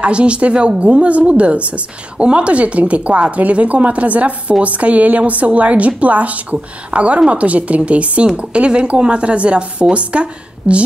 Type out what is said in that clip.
A gente teve algumas mudanças. O Moto G34, ele vem com uma traseira fosca e ele é um celular de plástico. Agora o Moto G35, ele vem com uma traseira fosca de